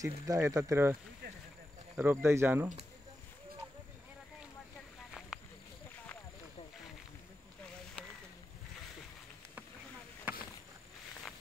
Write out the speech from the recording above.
सिधा यतातिर रोप्दै जानु।